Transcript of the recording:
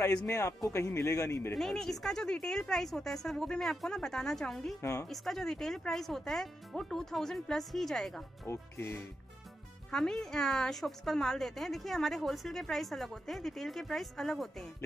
Price में आपको कहीं मिलेगा नहीं मेरे ख्याल से। नहीं, इसका जो रिटेल प्राइस होता है सर वो भी मैं आपको ना बताना चाहूंगी। हाँ। इसका जो रिटेल प्राइस होता है वो 2000 प्लस ही जाएगा। ओके। हम ही शॉप्स पर माल देते हैं। देखिए हमारे होलसेल के प्राइस अलग होते हैं, रिटेल के प्राइस अलग होते हैं।